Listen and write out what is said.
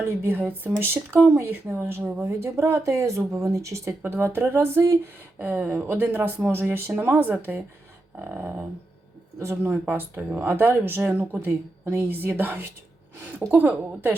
Малі бігають цими щітками, їх неможливо відібрати, зуби вони чистять по 2-3 рази. Один раз можу я ще намазати зубною пастою, а далі вже ну куди? Вони її з'їдають. У кого теж.